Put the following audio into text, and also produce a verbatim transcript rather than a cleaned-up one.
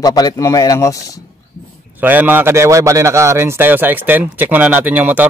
Papalit mamaya ng hose. So ayan mga ka-D I Y, bali naka-arrange tayo sa X ten. Check muna natin yung motor.